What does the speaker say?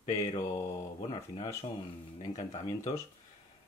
Pero bueno, al final son encantamientos.